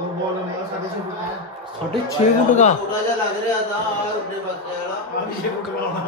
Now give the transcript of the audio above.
6.5 foot का। छोटा जिहा लग रहा था।